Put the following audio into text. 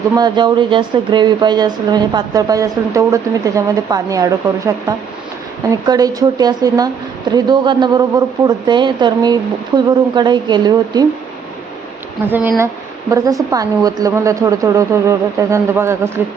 तुम्हाला जेवढी जास्त ग्रेव्ही पाहिजे असेल, म्हणजे पातळ पाहिजे असेल, तेवढं तुम्ही त्याच्यामध्ये पाणी ॲड करू शकता. आणि कढई छोटी असली ना तर ही दोघांना बरोबर पुरते. तर मी फुल भरून कढई केली होती. असं मी ना बरंच असं पाणी ओतलं, म्हणलं थोडं थोडं थोडं थोडं. त्याच्यानंतर बघा कसली.